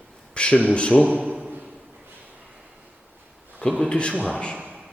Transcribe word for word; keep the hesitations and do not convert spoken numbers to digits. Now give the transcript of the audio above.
Przymusu. Kogo ty słuchasz?